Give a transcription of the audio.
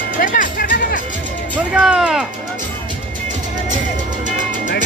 सरका.